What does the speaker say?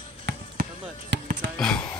How much?